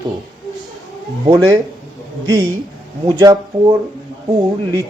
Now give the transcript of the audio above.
বলে দিই, মুজাফফরপুর।